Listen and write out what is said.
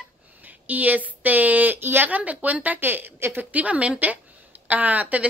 Y hagan de cuenta que efectivamente te